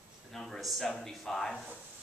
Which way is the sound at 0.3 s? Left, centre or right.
Centre.